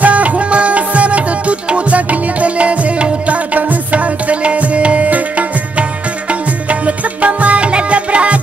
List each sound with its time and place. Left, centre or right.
0.0 s music: right